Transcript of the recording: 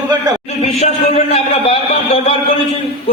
কিন্তু বিশ্বাস করবেন না, আমরা বারবার দরবার করেছি।